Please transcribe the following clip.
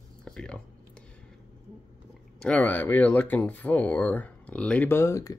There we go. All right, we are looking for Ladybug.